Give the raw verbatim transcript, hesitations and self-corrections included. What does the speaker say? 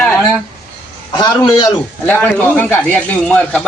હારું નહીં આલું. એટલે પણ ચોકન કાઢી આટલી ઉંમર ખબર.